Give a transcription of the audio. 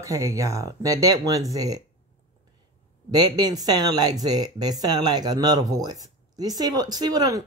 Okay, y'all. Now that one's Zet. That didn't sound like Zet. That sounded like another voice. You see what I'm...